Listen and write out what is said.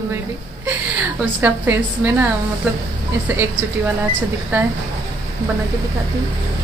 Baby उसका face में ना मतलब ऐसे एक चुटी वाला अच्छा दिखता है, बना के दिखाती हूँ।